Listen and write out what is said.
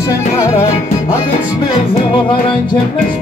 Σενάρα, αδέξ' με δώραν και λες.